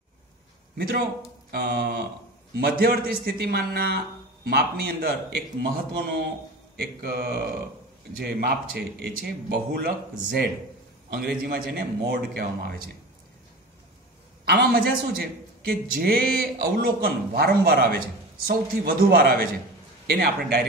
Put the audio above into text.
મિત્રો, મધ્યવર્તી સ્થિતિમાનના માપની અંદર એક મહત્વનો એક જે માપ છે એ છે બહુલક ઝેડ, અંગ્રેજીમાં જેને મોડ કહેવામાં આવે છે. આમાં મજા શું છે કે જે અવલોકન વારંવાર આવે છે, સૌથી વધુ વાર આવે છે, એને આપણે ડાયરેક્ટ